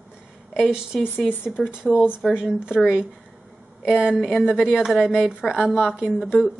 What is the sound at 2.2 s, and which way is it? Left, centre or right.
Speech, centre.